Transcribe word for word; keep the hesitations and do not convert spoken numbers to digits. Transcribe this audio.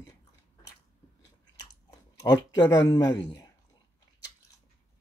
어쩌란 말이냐.